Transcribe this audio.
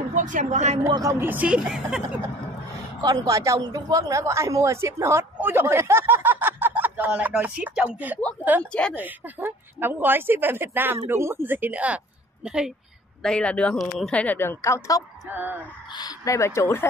Trung Quốc xem có ai mua không thì ship. Còn quả chồng Trung Quốc nữa có ai mua ship nốt. Ôi rồi. Giờ lại đòi ship chồng Trung Quốc nữa thì chết rồi. Đóng gói ship về Việt Nam đúng không gì nữa. Đây là đường cao tốc. Đây bà chủ đây.